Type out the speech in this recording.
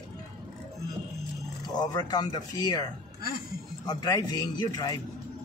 To overcome the fear of driving, you drive.